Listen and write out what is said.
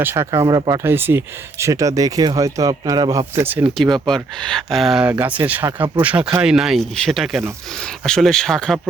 শাখা আমরা পাঠাইছি, সেটা দেখে হয়তো আপনারা ভাবতেছেন কি ব্যাপার, গাছের শাখা প্রশাখাই নাই, সেটা কেন? আসলে শাখা।